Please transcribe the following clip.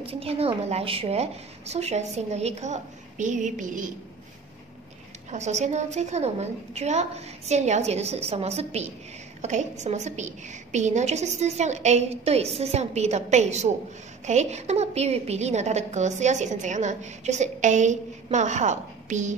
今天呢，我们来学数学新的一课，比与比例。好，首先呢，这课呢，我们就要先了解的是什么是比。OK，什么是比？比呢，就是四项 A 对四项 B 的倍数。OK，那么比与比例呢，它的格式要写成怎样呢？就是 A 冒号 B。